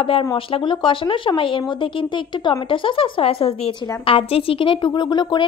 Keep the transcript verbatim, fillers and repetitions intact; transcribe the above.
আর মশলাগুলো কষানোর সময় এর মধ্যে কিন্তু একটু টমেটো সস আর সয়া সস দিয়েছিলাম। আর যে চিকেনের টুকরোগুলো করে